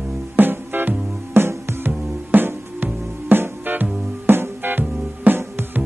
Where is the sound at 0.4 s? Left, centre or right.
Right.